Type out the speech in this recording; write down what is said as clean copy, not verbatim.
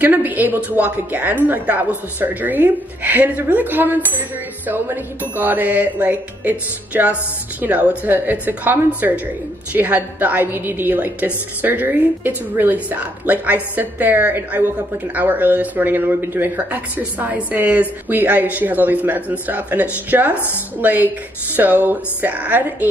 Gonna be able to walk again. Like, that was the surgery. And it's a really common surgery. So many people got it. Like, it's just, you know, it's a common surgery. She had the IVDD, like disc surgery. It's really sad. Like, I sit there and I woke up like an hour early this morning and we've been doing her exercises. She has all these meds and stuff, and it's just like so sad.